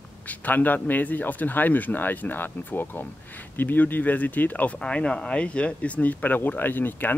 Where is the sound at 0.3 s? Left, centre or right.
Left.